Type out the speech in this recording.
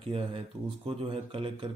किया है, तो उसको जो है कलेक्ट कर।